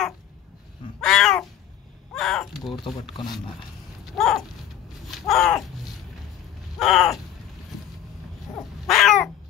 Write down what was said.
గోరుతో పట్టుకొని ఉన్నా.